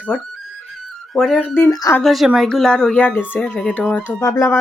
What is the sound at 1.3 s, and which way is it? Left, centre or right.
Speech, left.